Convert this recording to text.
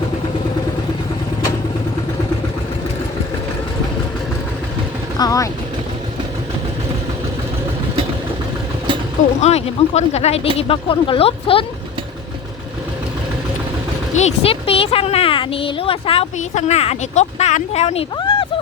อ้อย ปลูกอ้อยนี่บางคนก็ได้ดี บางคนก็ลุบทุน อีก 10 ปีข้างหน้านี่ หรือว่า 20 ปีข้างหน้านี่ กกตาลแถวนี่ ป๊าด